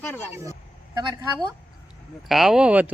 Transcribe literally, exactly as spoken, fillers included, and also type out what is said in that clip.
તમારે ખાવો? ખાવો.